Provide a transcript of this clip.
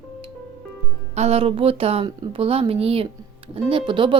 Але робота була мені не подобалася.